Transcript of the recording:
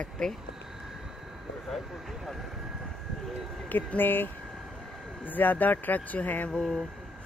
पे कितने ज़्यादा ट्रक जो हैं वो।